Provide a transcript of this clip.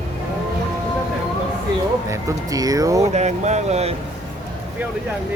โอ้นี่แหนมต้นจิ๋ว แหนมต้นจิ๋ว โอ้แดงมากเลย เปรี้ยวหรือยัง